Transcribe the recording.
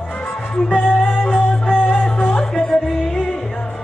De los besos que te di.